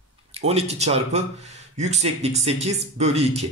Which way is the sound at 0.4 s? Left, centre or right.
Centre.